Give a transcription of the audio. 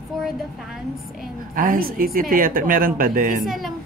For the fans and families, theater, meron pa din. Isa lang.